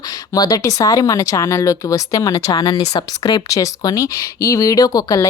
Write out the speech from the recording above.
మొదటిసారి మన ఛానల్లోకి వస్తే మన ఛానల్ని సబ్స్క్రైబ్ చేసుకొని ఈ వీడియోకి ఒక